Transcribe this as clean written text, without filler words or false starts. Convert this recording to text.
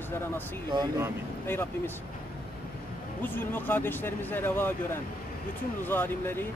Bizlere nasip eyle. Amin. Ey Rabbimiz, bu zulmü kardeşlerimize reva gören bütün zalimleri